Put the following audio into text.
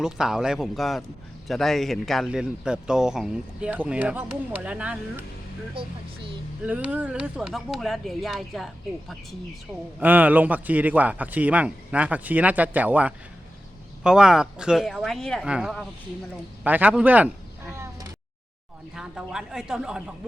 ลูกสาวอะไรผมก็จะได้เห็นการเรียนเติบโตของ เดี๋ยว พวกนี้นะ เดี๋ยวผักบุ้งหมดแล้วนะ ปลูกผักชี รื้อสวนผักบุ้งแล้วเดี๋ยวยายจะปลูกผักชีโชว์ เออลงผักชีดีกว่า ผักชีมั่งนะผักชีน่าจะแจ๋วอ่ะ เพราะว่าเคย โอเคเอาไว้งี้แหละเดี๋ยวเอาผักชีมาลง ไปครับเพื่อน อ่อนทานตะวันเอ้ยต้นอ่อนผักบุ้ง